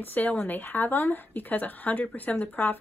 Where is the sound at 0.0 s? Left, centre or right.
Left.